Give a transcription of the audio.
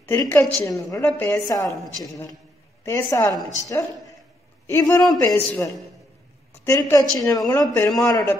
திருக்கச்சி நம்பிகளோட பேச ஆரம்பிச்சிடுவார். பேச ஆரம்பிச்சிட்டார். இவரும் பேசுவார். திருக்கச்சி நம்பிகளும் பெருமாளோட.